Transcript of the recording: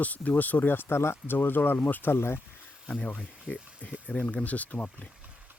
दिवस सूर्यास्ताला जवळजवळ ऑलमोस्ट चालला आहे. आणि हे बघा, हे हे rain gun system आपली.